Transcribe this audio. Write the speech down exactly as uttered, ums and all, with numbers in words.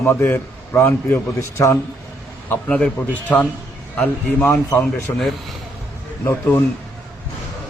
আমাদের প্রাণপ্রিয় প্রতিষ্ঠান, আপনাদের প্রতিষ্ঠান আল ইমান ফাউন্ডেশনের নতুন।